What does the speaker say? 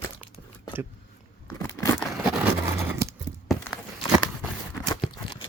จึ๊บ